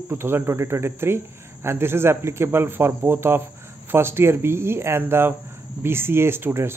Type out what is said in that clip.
2023, and this is applicable for both of first year BE and the BCA students.